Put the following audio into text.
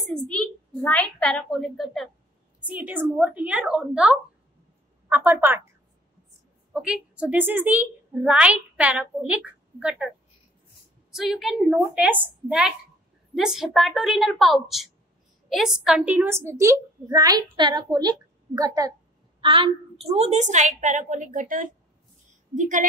Is the right paracolic gutter. See, it is more clear on the upper part. Okay, so this is the right paracolic gutter. So you can notice that this hepatorenal pouch is continuous with the right paracolic gutter, and through this right paracolic gutter, the